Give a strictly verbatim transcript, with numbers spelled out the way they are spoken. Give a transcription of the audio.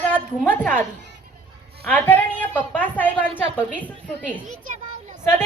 घुमत राहावी. आदरणीय पप्पा साहेबांच्या पवित्र स्मृतीस सदैव.